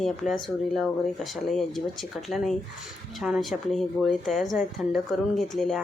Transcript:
आपल्या सुरीला वगैरे कशालाही अजिबात चिकटलं नाही. छान असे आपले हे गोळे तयार झाले, थंड करून घेतलेले.